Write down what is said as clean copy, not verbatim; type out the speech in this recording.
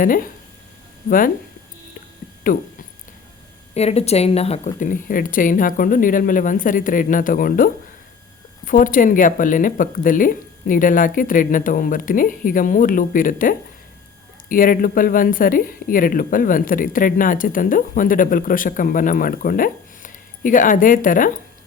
1, 2, ಎರಡು ಚೈನ್ನ ಹಾಕೋತೀನಿ. ಎರಡು ಚೈನ್ ಹಾಕ್ಕೊಂಡು ನೀಡಲ್ ಮೇಲೆ ಒಂದು ಸರಿ ಥ್ರೆಡ್ನ ತೊಗೊಂಡು 4 ಚೈನ್ ಗ್ಯಾಪಲ್ಲೇ ಪಕ್ಕದಲ್ಲಿ ನೀಡಲ್ ಹಾಕಿ ಥ್ರೆಡ್ನ ತೊಗೊಂಬರ್ತೀನಿ. ಈಗ 3 ಲೂಪ್ ಇರುತ್ತೆ. ಎರಡು ಲೂಪಲ್ಲಿ ಒಂದು ಸಾರಿ, ಎರಡು ಲೂಪಲ್ಲಿ ಒಂದು ಸಾರಿ ಥ್ರೆಡ್ನ ಆಚೆ ತಂದು ಒಂದು ಡಬಲ್ ಕ್ರೋಶ ಕಂಬನ ಮಾಡಿಕೊಂಡೆ. ಈಗ ಅದೇ ಥರ.